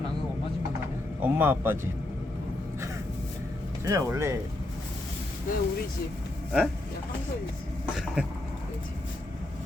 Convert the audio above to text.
안 가고 엄마 집만 가냐? 엄마 아빠 집. 그냥 원래 네, 우리 집. 에? 야, 황소리 집. 내 집.